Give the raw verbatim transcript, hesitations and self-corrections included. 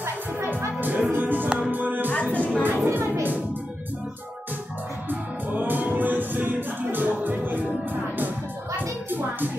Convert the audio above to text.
Guarda in giù anche.